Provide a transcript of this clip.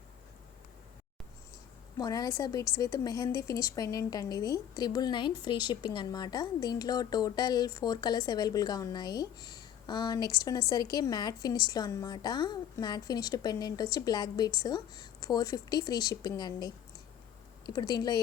Mona Lisa beads with mehndi finish pendant అండి. ఇది 999 free shipping అనమాట. దీంట్లో టోటల్ 4 కలర్స్ అవైలబుల్గా ఉన్నాయి. నెక్స్ట్ వన్ వచ్చేసరికి మ్యాట్ ఫినిష్లో అనమాట. Mat finished pendant వచ్చి black beads, 450 free shipping అండి. ఇప్పుడు దీంట్లో.